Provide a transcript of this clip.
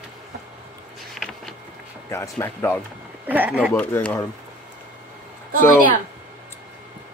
God, smack the dog. No, but it ain't gonna hurt him. Go lay down.